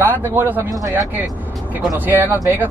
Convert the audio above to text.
Tengo varios amigos allá que conocí allá en Las Vegas.